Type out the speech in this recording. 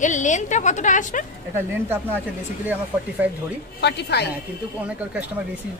এর লেন্থটা কতটা আসবে? এটা লেন্থ আপনার আছে বেসিক্যালি আমরা 45 ধরি। 45। হ্যাঁ, কিন্তু অনেক কাস্টমার বেশি।